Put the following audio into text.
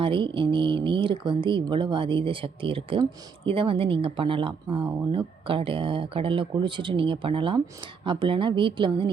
மாதிரி நீருக்கு வந்து இவ்வளவு அதீத சக்தி இருக்குது. இதை வந்து நீங்கள் பண்ணலாம். ஒன்று கடலில் குளிச்சுட்டு நீங்கள் பண்ணலாம். அப்படி இல்லைன்னா வீட்டில் வந்து.